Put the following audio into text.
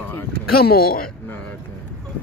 Come on. No, I can't.